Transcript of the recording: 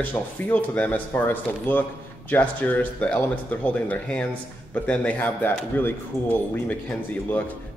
Feel to them as far as the look, gestures, the elements that they're holding in their hands, but then they have that really cool Lee McKenzie look.